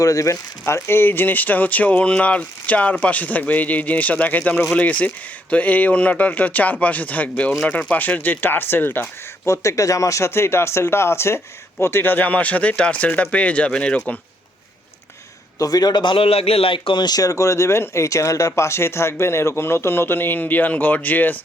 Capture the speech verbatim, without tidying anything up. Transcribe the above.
করে দিবেন। আর এই জিনিসটা হচ্ছে ওড়নার চারপাশে থাকবে। এই যে এই জিনিসটা দেখাইতে আমরা ভুলে গেছি, তো এই ওড়নাটার চারপাশে থাকবে। ওড়নাটার পাশের যে টার্সেলটা, প্রত্যেকটা জামার সাথে এই টার্সেলটা আছে, প্রতিটা জামার সাথে টার্সেলটা পেয়ে যাবেন এরকম। তো ভিডিওটা ভালো লাগলে like, comment, share করে দিবেন। এই চ্যানেলটার পাশেই থাকবেন এরকম নতুন নতুন ইন্ডিয়ান গর্জিয়াস।